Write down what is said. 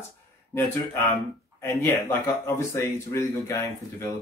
Now, and yeah, like obviously it's a really good game for developers.